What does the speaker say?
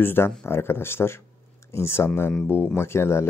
Yüzden arkadaşlar insanların bu makinelerle